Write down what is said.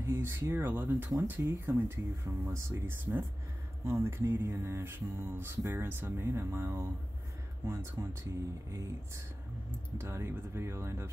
Hayes here, 11:20, coming to you from West Ladysmith along the Canadian Nationals Barron Submain at mile 128.8 with the video lined up.